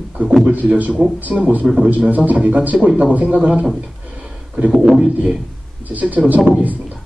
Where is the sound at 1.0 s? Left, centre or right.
Centre.